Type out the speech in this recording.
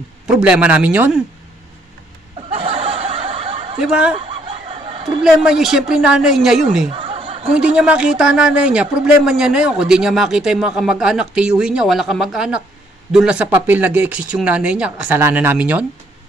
Problema namin yon. Diba? Problema niya, siyempre nanay niya yun eh. Kung hindi niya makita nanay niya, problema niya na yun. Kung hindi niya makita yung mga kamag-anak, tiyuhin niya, wala kamag-anak. Doon lang sa papel nag-exist yung nanay niya. Kasalanan namin yon.